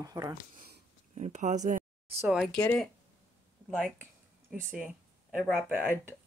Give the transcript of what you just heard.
Hold on. Let me pause it. So I get it, like, you see, I wrap it.